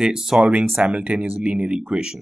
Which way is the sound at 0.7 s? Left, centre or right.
Right.